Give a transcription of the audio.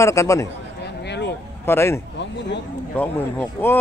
มานำกันบ่นี่ แม่ลูก เท่าไหร่นี่ 26,000 26,000 โอ้